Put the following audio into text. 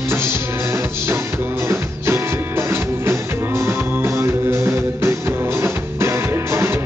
Tu cherches encore, je t'ai pas trouvé dans le décor. Y'avait pas ton